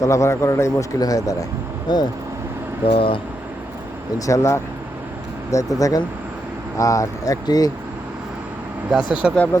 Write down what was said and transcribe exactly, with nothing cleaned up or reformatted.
চলাফেরা করাটাই মুশকিল হয়ে দাঁড়ায়। হ্যাঁ, তো ইনশাল্লাহ দেখতে থাকেন। আর একটি গাছের সাথে আপনার।